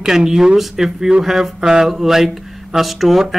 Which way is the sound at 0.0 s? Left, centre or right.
Centre.